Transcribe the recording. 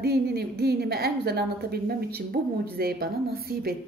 Dinimi en güzel anlatabilmem için bu mucizeyi bana nasip et.